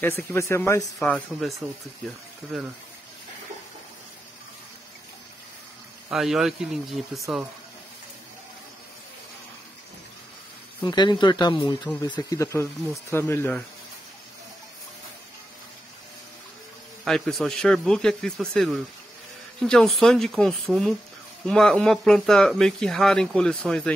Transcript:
Essa aqui vai ser a mais fácil. Vamos ver essa outra aqui, ó. Tá vendo? Aí, olha que lindinha, pessoal. Não quero entortar muito. Vamos ver se aqui dá pra mostrar melhor. Aí, pessoal, Sherbrooke e a Crispa Cerúlea. Gente, é um sonho de consumo. Uma planta meio que rara em coleções da